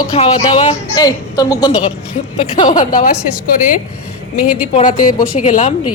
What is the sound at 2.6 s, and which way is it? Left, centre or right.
Speech, left.